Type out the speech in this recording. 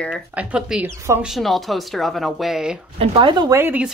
I put the functional toaster oven away. And by the way, these